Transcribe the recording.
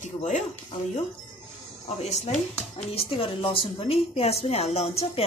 यतिको भयो। अब यसलाई अनि यस्तै गरेर लसुन पनि प्याज पनि हाल्दा हुन्छ।